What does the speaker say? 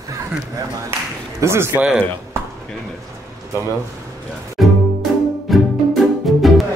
This is planned. Get in there. Thumbnail? Yeah.